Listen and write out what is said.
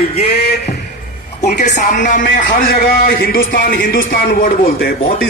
ये उनके सामना में हर जगह हिंदुस्तान हिंदुस्तान वर्ड बोलते हैं, बहुत ही।